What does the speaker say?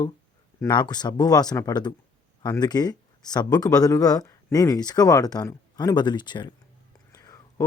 నాకు సబ్బు వాసన పడదు, అందుకే సబ్బుకు బదులుగా నేను ఇసుక వాడుతాను అని బదులిచ్చారు.